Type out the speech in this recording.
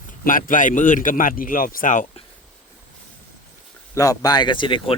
มัดไว้ มื้ออื่นก็มัดอีกรอบเช้า รอบบ่ายก็สิได้ขน